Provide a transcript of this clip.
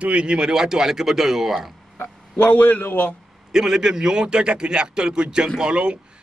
To yi nyi me ɖe woate wɔ aleke be dɔ yewo wa. Woawoe le wɔ. Ye me le be miwo ŋutɔ tsã ke nye acteur ko dze ŋgɔ lɔwo.